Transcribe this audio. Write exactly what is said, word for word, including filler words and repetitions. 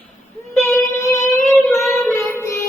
मेरे मन।